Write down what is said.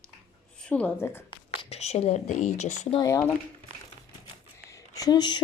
Suladık. Şu köşeleri de iyice sulayalım. Şunu.